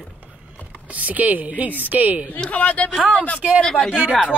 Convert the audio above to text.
Scared. He's scared. You come out there, how I'm scared if I did it twice?